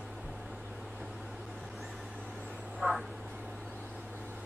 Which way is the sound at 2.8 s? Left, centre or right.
Right.